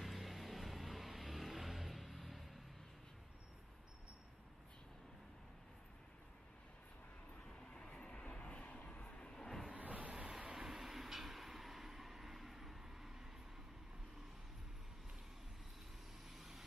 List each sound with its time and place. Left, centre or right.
0.0 s a sound: centre
7.4 s vehicle: centre
9.4 s vehicle: centre
9.7 s a sound: right
10.4 s train: centre
16.3 s vehicle: centre